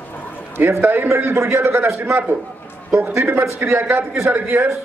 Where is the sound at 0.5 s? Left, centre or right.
Right.